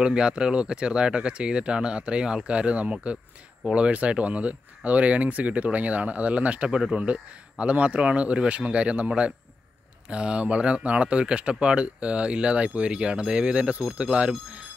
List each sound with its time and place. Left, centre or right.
0.0 s speech: centre